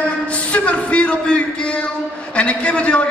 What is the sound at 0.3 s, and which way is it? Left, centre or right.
A man's voice, left.